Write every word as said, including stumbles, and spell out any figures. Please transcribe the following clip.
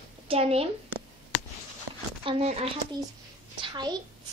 Denim. And then I have these tights.